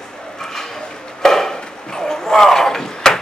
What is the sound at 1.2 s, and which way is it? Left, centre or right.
Chop, centre.